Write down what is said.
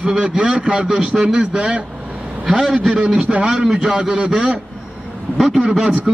Ve diğer kardeşleriniz de her direnişte, her mücadelede bu tür baskı.